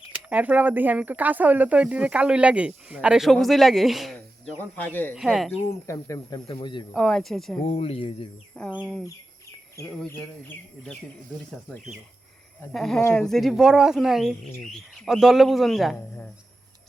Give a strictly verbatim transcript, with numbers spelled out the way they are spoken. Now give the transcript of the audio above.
এরপর আবার দেখি আমি কাঁচা হইলে তো এটি কালোই লাগে আর এই সবুজই লাগে। হ্যাঁ, যখন ফাঁকে হ্যাঁ। একদম টেম টেম টেম টেম হয়ে যাবে। ও আচ্ছা আচ্ছা। ফুল ইয়ে হয়ে যাবে। উম, ওই যে এই যে, এটা কি দড়ি চাষ না কি? হ্যাঁ, যেটি বড় আছে না, ও দলে বুঝন যা। হ্যাঁ হ্যাঁ।